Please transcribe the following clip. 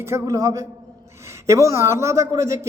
পরীক্ষাগুলো হবে এবং আলাদা করে যে।